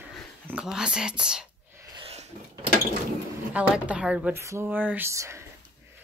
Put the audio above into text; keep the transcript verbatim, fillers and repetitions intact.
A closet. I like the hardwood floors.